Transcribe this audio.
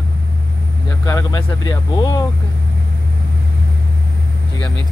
E aí o cara começa a abrir a boca. Antigamente.